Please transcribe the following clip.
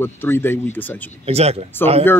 a 3-day week essentially. Exactly. So